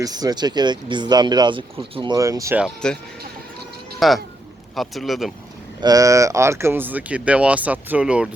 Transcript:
Üstüne çekerek bizden birazcık kurtulmalarını şey yaptı. Ha, hatırladım. Arkamızdaki devasa troll.